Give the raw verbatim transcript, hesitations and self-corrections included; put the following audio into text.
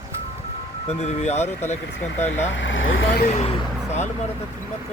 ತಂದಿದ್ದೀವಿ. ಯಾರೂ ತಲೆ ಕೆಡಿಸ್ಕೊಂತ ಇಲ್ಲ. ದಯಮಾಡಿ ಸಾಲು ಮರದ ತಿಮ್ಮಕ್ಕ.